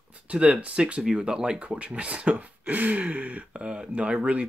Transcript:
To the six of you that like watching my stuff. No, I really